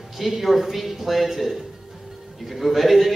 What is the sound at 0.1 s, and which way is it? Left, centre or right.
A man's voice, centre.